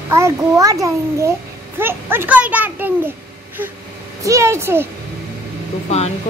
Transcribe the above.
और गोवा जाएंगे, फिर उसको ही डांटेंगे। ऐसे तूफान को।